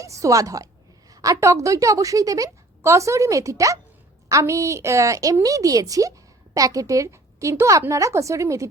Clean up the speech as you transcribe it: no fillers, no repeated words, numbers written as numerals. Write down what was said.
সোয়াদ হয়। আর টক দইটা অবশ্যই দেবেন। কসুরি মেথিটা আমি এমনিই দিয়েছি প্যাকেটের, কিন্তু আপনারা কসুরি মেথি।